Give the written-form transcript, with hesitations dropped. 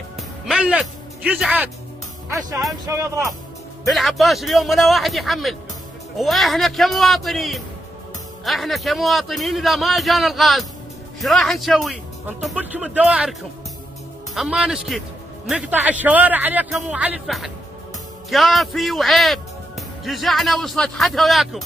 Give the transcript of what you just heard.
ملت جزعت. هسه هاي مسوي إضراب بالعباس اليوم ولا واحد يحمل. واحنا كمواطنين، إذا ما اجانا الغاز ايش راح نسوي؟ نطب لكم الدوائركم، هم ما نسكت، نقطع الشوارع عليكم وعلى الفحل. كافي وعيب، جزعنا وصلت حدها وياكم.